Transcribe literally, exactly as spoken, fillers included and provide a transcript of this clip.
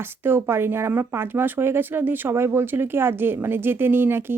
আসতেও পারিনি। আর আমার পাঁচ মাস হয়ে গেছিলো, দিয়ে সবাই বলছিলো কি আর যে মানে যেতে নেই নাকি।